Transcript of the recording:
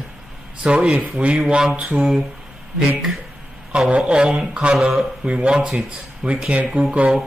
So if we want to pick our own color we want it, we can Google.